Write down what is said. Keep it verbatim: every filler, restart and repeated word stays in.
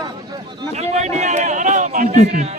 Okay.